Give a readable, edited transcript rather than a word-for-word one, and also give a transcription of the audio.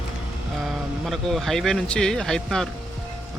మనకు హైవే నుంచి హైత్నార్.